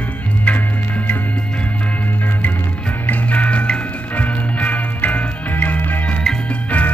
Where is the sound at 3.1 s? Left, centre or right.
Left.